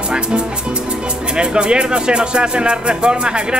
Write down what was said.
En el gobierno se nos hacen las reformas agrarias.